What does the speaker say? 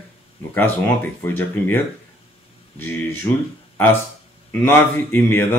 No caso ontem, foi dia 1º de julho, às 9:30 da